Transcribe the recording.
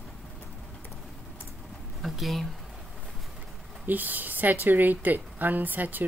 Okay. It's saturated, unsaturated.